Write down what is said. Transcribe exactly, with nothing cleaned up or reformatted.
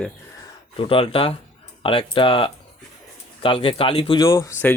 টোটালটা। আর একটা কালকে কালী পুজো, সেই।